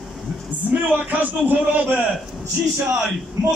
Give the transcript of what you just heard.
Zmyła każdą chorobę. Dzisiaj.